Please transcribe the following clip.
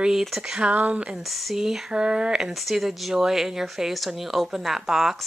To come and see her and see the joy in your face when you open that box.